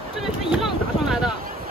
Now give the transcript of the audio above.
这个是一浪打上来的。